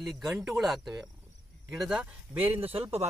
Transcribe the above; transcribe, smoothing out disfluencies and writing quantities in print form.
ಗಂಟುಗಳು ಆಗ್ತವೆ. ಗಿಡದ ಬೇರಿಂದ ಸ್ವಲ್ಪ.